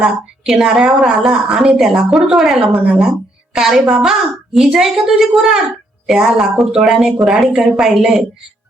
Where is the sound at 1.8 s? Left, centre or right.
Centre.